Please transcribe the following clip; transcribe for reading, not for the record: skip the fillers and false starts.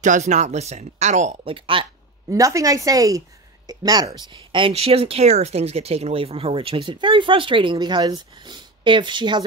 does not listen at all. Like, nothing I say matters. And she doesn't care if things get taken away from her, which makes it very frustrating because if she has a